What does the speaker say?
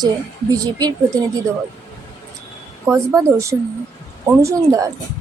বিজেপির প্রতিনিধি দল। কসবা দর্শনে অনুসন্ধান।